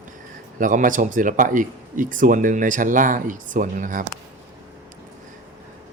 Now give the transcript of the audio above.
เราก็มาชมศิลปะอีกส่วนหนึ่งในชั้นล่างอีกส่วนหนึ่งนะครับ